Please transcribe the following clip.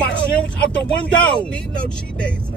My sandwich out the window. You don't need no cheat days.